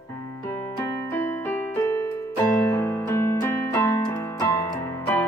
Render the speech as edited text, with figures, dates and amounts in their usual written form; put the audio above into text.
(no speech)